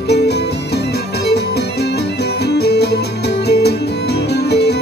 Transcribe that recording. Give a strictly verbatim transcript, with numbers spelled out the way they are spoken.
(no speech)